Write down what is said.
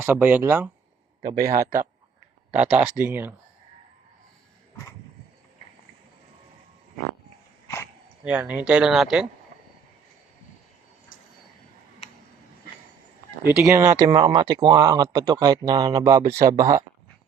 Sabayan lang, sabay hatak, tataas din yan. Ayan, hintay lang natin. Titignan natin mga kamatik kung aangat pa to kahit na nababad sa baha.